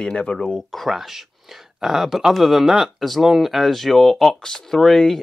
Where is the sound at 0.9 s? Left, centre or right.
Centre.